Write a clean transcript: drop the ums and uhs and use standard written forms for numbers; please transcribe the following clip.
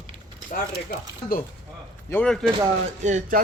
10 tray का? तो एवढ्या ट्रे का? चार.